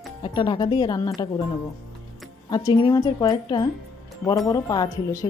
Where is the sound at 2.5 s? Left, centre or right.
Centre.